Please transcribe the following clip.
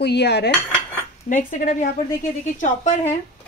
ये आ रहा है। नेक्स्ट अगर आप यहाँ पर देखिए, देखिए चॉपर है।